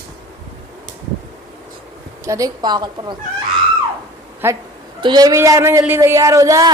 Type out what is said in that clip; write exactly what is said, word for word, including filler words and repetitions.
क्या देख पागल पर हट, तुझे भी जाना, जल्दी तैयार हो जा।